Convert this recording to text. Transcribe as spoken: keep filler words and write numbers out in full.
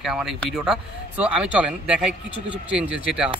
আমার এই ভিডিওটা। সো আমি চলেন দেখাই কিছু কিছু চেঞ্জেস যেটা আছে।